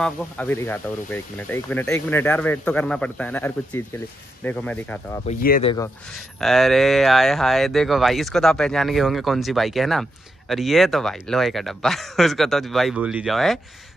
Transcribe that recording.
आपको अभी दिखाता हूँ, रुको एक मिनट एक मिनट एक मिनट यार, वेट तो करना पड़ता है ना यार कुछ चीज़ के लिए। देखो मैं दिखाता हूँ आपको, ये देखो, अरे आए हाय, देखो भाई इसको तो आप पहचान के होंगे कौन सी बाइक है ना। और ये तो भाई लोहे का डब्बा उसको तो भाई भूल ही जाओ है।